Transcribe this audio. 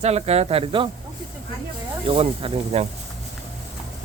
자를까요, 다리도? 요건 다리는 그냥.